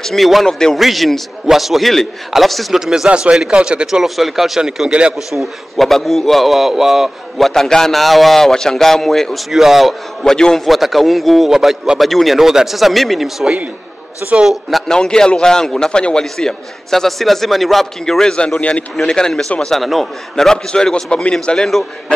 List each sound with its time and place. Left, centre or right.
0.0 s a man's voice: centre
0.7 s a man's voice: centre
3.1 s a man's voice: centre
3.8 s speech: centre
5.8 s a man's voice: centre
10.2 s a man's voice: centre
14.2 s a man's voice: centre
14.9 s a man's voice: centre
18.9 s a man's voice: centre
19.8 s a man's voice: centre